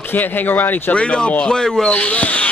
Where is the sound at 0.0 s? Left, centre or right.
Left.